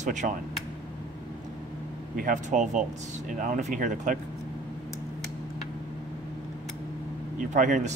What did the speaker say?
Switch on. We have 12 volts, and I don't know if you can hear the click. You're probably hearing the